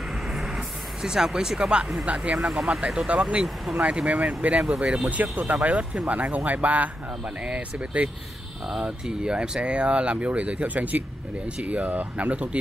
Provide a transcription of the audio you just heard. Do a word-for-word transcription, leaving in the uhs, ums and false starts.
Xin chào quý anh chị các bạn, hiện tại thì em đang có mặt tại Toyota Bắc Ninh. Hôm nay thì bên, bên em vừa về được một chiếc Toyota Vios phiên bản hai không hai ba, bản e xê bê tê. À, thì em sẽ làm video để giới thiệu cho anh chị, để anh chị uh, nắm được thông tin.